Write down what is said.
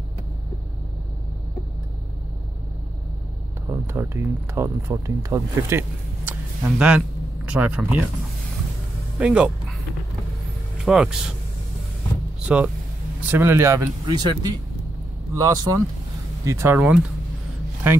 1013, 1014, 1015, and then try from here. Bingo, it works. So similarly, I will reset the last one, the third one. Thank